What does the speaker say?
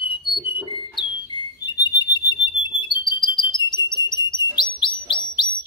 (no speech)